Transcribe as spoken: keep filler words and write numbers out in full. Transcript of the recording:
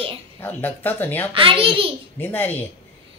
यार लगता तो नहीं आपको नींद आ रही है।